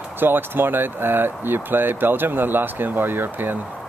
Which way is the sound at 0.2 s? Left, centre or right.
Right.